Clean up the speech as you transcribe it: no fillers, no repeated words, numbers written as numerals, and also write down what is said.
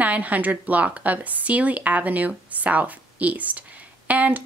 900 block of Seeley Avenue Southeast. And